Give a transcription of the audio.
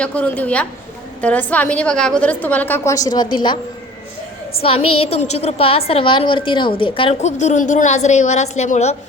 करून देऊया. तर स्वामीने बघा अगोदरच तुम्हाला काकू आशीर्वाद दिला. स्वामी तुमची कृपा सर्वांवरती राहू दे, कारण खूप दुरून दुरून आज रविवार असल्यामुळं.